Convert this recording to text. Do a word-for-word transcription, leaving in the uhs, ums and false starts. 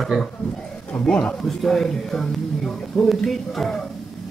È buona. Questo è il cammino. Poi dritto.